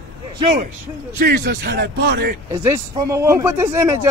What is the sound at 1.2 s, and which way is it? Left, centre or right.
Speech, right.